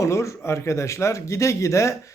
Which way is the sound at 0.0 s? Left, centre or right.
Left.